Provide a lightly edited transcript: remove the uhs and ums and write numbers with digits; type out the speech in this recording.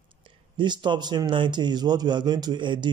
This Topsim 90 is what we are going to edit.